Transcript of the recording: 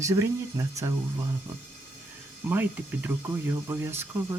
Зверніть на це увагу. Майте під рукою обов'язково.